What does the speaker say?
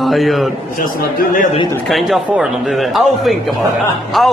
Lion. Det känns som att du leder lite. Kan inte jag få den om du är? I'll think about it.